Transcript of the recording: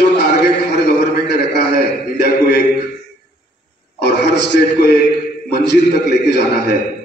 जो टारगेट हर गवर्नमेंट ने रखा है, इंडिया को एक और हर स्टेट को एक मंजिल तक लेके जाना है।